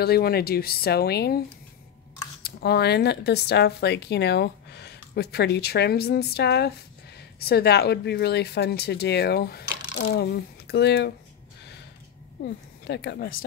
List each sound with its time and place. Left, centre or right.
0.0 s speech: left
2.4 s speech: left
12.4 s speech: left